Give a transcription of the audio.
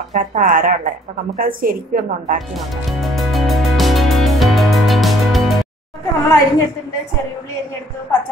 ഓർക്കാത്ത ആരാ ഉള്ളത്? അപ്പം നമുക്കത് ശരിക്കും ഒന്ന് ഉണ്ടാക്കി നോക്കാം. നമ്മൾ അരിഞ്ഞെടുത്തിട്ടുണ്ട്. ചെറിയുള്ളി അരിഞ്ഞെടുത്തു, പച്ച.